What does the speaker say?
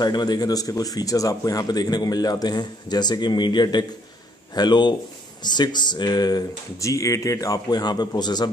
Side में देखें तो इसके कुछ फीचर्स आपको यहाँ पे देखने को मिल जाते हैं, जैसे कि MediaTek Helio 6 G88 आपको यहाँ पे प्रोसेसर।